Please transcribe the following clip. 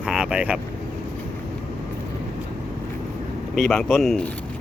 หาไปครับ มีบางต้น